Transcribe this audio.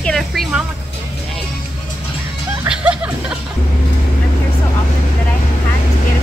Get a free mama today. I'm here so often that I had to get a